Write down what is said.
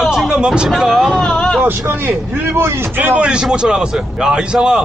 멈춘 건 멈춥니다. 자, 시간이 1분 20초. 1분 25초 남았어요. 야, 이 상황.